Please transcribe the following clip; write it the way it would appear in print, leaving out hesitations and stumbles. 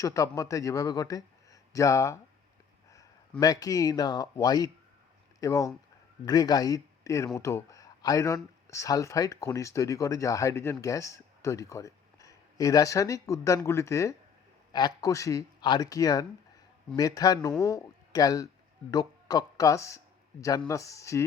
তাপমাত্রায় যেভাবে ঘটে, যা ম্যাকিনাওয়াইট এবং গ্রেগাইট এর মতো আয়রন সালফাইড খনিজ তৈরি করে, যা হাইড্রোজেন গ্যাস তৈরি করে। এই রাসায়নিক উদ্যানগুলিতে এককোষী আর্কিয়ান মেথানোক্যালডোকক্কাস জান্নাসি।